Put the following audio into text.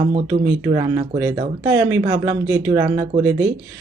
আম্মু তুমি একটু রান্না করে দাও। তাই আমি ভাবলাম যে একটু রান্না করে দেই।